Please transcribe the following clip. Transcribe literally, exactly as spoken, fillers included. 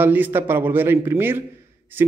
Lista para volver a imprimir.